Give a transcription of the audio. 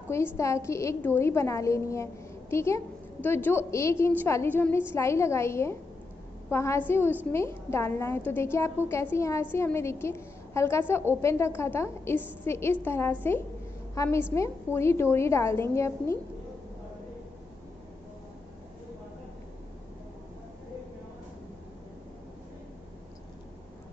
आपको इस तरह की एक डोरी बना लेनी है, ठीक है। तो जो 1 इंच वाली जो हमने सिलाई लगाई है वहाँ से उसमें डालना है। तो देखिए आपको कैसे यहाँ से हमने देखिए हल्का सा ओपन रखा था, इससे इस तरह से हम इसमें पूरी डोरी डाल देंगे अपनी।